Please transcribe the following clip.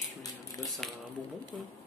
Mais, bah, c'est un bonbon quoi.